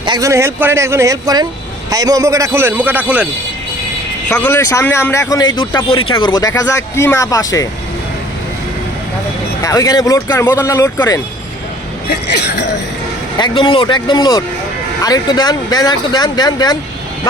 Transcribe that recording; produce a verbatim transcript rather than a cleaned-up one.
একজনে হেল্প করেন, একজনে হেল্প করেন। হ্যাঁ, মুখটা খোলেন, মুখটা খোলেন। সকলের সামনে আমরা এখন এই দুধটা পরীক্ষা করব, দেখা যাক কি মাপ আসে। হ্যাঁ, ওইখানে লোড করেন, বোতলটা লোড করেন, একদম লোড, একদম লোড। আর একটু দেন, দেন, আর একটু দেন, দেন, দেন।